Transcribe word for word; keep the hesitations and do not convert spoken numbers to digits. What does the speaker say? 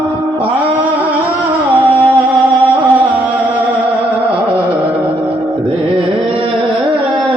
आ रे.